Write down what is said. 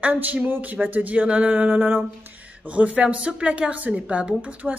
Un petit mot qui va te dire non, non, non, non, non, non. Referme ce placard, ce n'est pas bon pour toi.